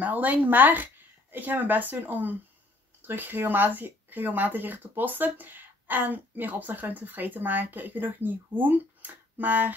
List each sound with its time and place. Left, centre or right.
0.0 s speech: right